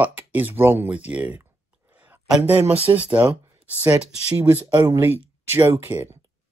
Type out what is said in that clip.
Is wrong with you? And then my sister said she was only joking.